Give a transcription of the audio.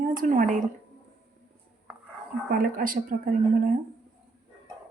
अजून वाढेल. पालक अशा प्रकारे मुलं.